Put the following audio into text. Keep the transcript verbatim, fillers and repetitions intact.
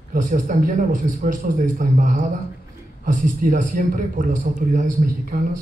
Gracias también a los esfuerzos de esta embajada, asistida siempre por las autoridades mexicanas.